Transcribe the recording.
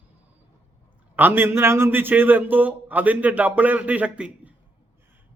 അന്ന് ഇന്ദിരാഗാന്ധി ചെയ്ത് എന്തോ അതിന്റെ ഡബിൾ ഇരട്ടി ശക്തി.